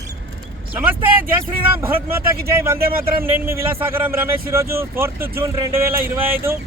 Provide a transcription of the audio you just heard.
నమస్తే, జై శ్రీరామ్, భరత్ మాతాకి జై, వందే మాతరం. నేను మీ విలాసాగరం రమేష్. ఈరోజు 4 జూన్ 2025.